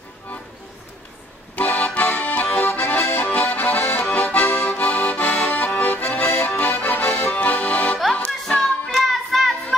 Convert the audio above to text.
Пошел плясать.